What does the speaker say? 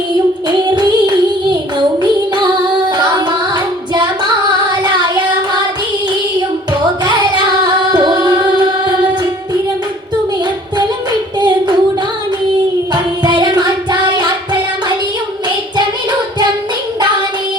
ഏറിയേ നൗമില. കമാൽ ജമാലായ ഹദിയും പോകലാ. പോയിടും ചിത്തിരമുത്തുമേ അത്തലം വിട്ട് കൂടാനേ. പത്തരമാറ്റായി ആറ്റലമലിയും ഏറ്റമിലൂറ്റം നിണ്ടാനേ.